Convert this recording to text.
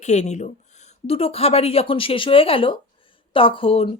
খেয়ে নিল। দুটো খাবারই যখন শেষ হয়ে গেল তখন।